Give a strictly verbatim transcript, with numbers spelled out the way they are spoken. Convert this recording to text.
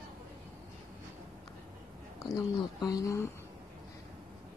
ก็ลองโหลดไปนะ